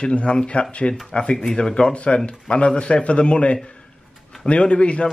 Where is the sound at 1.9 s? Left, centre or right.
Left.